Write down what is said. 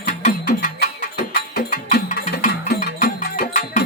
(no speech)